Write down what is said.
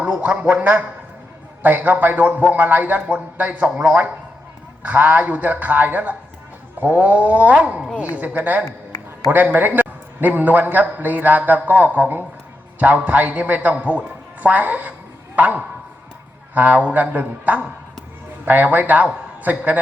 ลูกข้างบนนะ เตะเข้าไปโดนพวงมาลัยด้านบนได้200คาอยู่แต่ข่ายนั่นแหละ โค้ง20คะแนนโอเดนหมายเลข1นิ่มนวลครับลีลาตะกร้อของชาวไทยนี่ไม่ต้องพูดแฟ ปัง หาวดันดึงตั้ง แปลไว้ดาว10คะแนน